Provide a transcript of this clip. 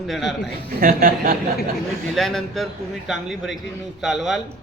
देणार नाही. तुम्ही दिल्यानंतर तुम्ही चांगली ब्रेकिंग न्यूज चालवाल.